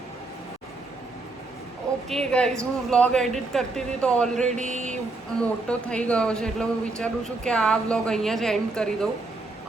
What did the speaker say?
Okay guys, હું vlog edit કરતી હતી તો ઓલરેડી મોટો થઈ ગયો છે, એટલે હું વિચારું છું કે આ વ્લોગ અહીંયા જ એન્ડ કરી દઉં.